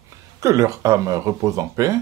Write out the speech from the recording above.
Que leur âme repose en paix.